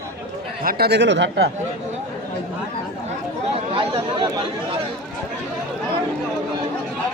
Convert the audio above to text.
ধারটা দেখলো, ধারটা।